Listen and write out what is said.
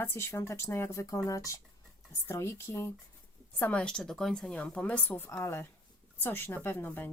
Świąteczne jak wykonać, stroiki. Sama jeszcze do końca nie mam pomysłów, ale coś na pewno będzie.